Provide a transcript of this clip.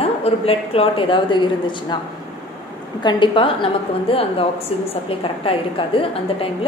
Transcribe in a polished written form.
ஒரு blood clot ஏதாவது இருந்துச்சுன்னா கண்டிப்பாக நமக்கு வந்து அங்கே ஆக்சிஜன் சப்ளை கரெக்டாக இருக்காது. அந்த டைமில்.